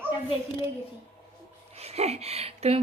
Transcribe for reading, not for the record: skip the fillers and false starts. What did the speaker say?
বেশি লেগেছি। তুমি।